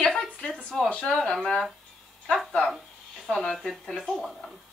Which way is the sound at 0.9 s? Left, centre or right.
Left.